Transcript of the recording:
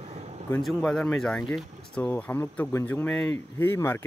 गुंजुंग बाज़ार में जाएंगे। तो हम लोग तो गुंजुंग में ही मार्केट।